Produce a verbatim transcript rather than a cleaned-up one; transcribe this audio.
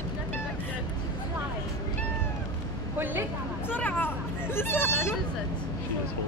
كلك بسرعة.